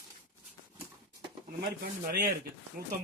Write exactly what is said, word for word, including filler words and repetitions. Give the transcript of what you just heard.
இந்த மாதிரி பேண்ட் நிறைய இருக்கு. நூற்றம்பது.